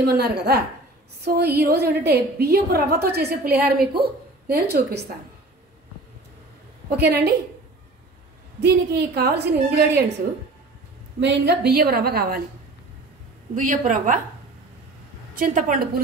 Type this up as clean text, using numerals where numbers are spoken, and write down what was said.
చేయమన్నారు కదా. సో ఈరోజు ఏంటంటే బియ్యపు రవ్వతో చేసే పులిహోర మీకు నేను చూపిస్తాను, ఓకేనండి. దీనికి కావాల్సిన ఇంగ్రీడియంట్స్ మెయిన్గా బియ్యపు రవ్వ కావాలి. బియ్యపు రవ్వ, చింతపండు పులుసు.